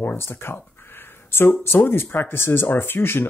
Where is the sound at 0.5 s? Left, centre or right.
Left.